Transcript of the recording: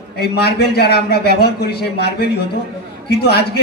এই মার্বেল যারা আমরা ব্যবহার করি সেই মার্বেলই হতো, কিন্তু আজকে।